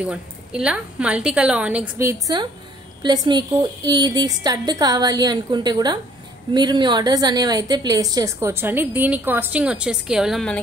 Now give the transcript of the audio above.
ఇలా multi colour onyx beads plus మీకు ఇది స్టడ్ కావాలి అనుకుంటే కూడా మీరు మీ ఆర్డర్స్ అనేవి అయితే ప్లేస్ చేసుకోవచ్చు అండి. దీని కాస్టింగ్ వచ్చేసి కేవలం మనకి.